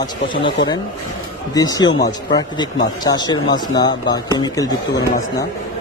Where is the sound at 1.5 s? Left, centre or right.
Centre.